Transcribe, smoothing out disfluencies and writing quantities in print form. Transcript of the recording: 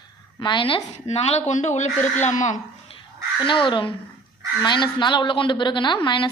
Minus நாலை கொண்டு உள்ளே பெருக்கலாமா? என்ன வரும்? மைனஸ் நாலை உள்ளே கொண்டு பெருக்குனா மைனஸ்.